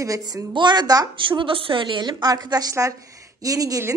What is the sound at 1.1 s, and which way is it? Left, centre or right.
A woman's voice, right.